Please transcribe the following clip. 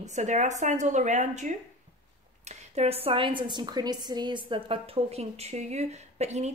So there are signs all around you. There are signs and synchronicities that are talking to you, but you need